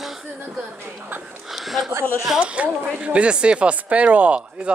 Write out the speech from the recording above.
Marco Polo shop. This is for sparrow. It's